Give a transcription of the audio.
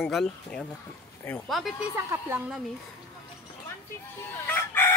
Tanggal. Ayan. Ayun. 150 isang cup lang na, miss. 150.